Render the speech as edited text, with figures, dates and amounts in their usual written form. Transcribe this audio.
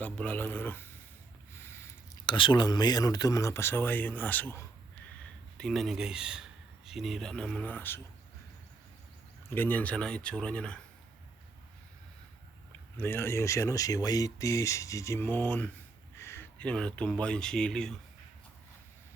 Kabra lang ano. Kaso lang may ano dito mga pasaway yung aso. Tingnan nyo guys. Sinira ng mga aso. Ganyan sana itsura niya na. Yung si ano, si Whitey, si Jijimon. Hindi naman natumba yung sili. Oh.